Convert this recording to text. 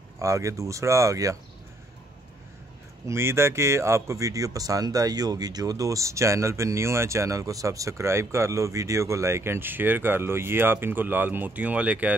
आगे दूसरा आ गया। उम्मीद है कि आपको वीडियो पसंद आई होगी। जो दोस्त चैनल पे न्यू है, चैनल को सब्सक्राइब कर लो, वीडियो को like and share कर लो। ये आप इनको लाल मोतियों वाले कह।